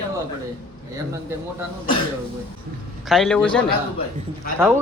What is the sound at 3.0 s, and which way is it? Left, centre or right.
Speech, centre.